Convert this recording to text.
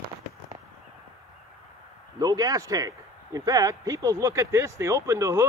No gas tank. In fact, people look at this, they open the hood.